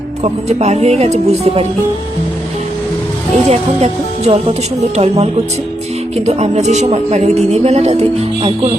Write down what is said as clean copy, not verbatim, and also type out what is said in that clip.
কখন যে পার হয়ে গেছে বুঝতে পারিনি। এই যে এখন দেখো জল কত সুন্দর টলমল করছে, কিন্তু আমরা যে সময় মানে ওই দিনের বেলাটাতে আর কোনো